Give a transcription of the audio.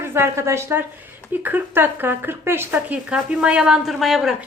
Arkadaşlar bir 40 dakika, 45 dakika bir mayalandırmaya bırakacağız.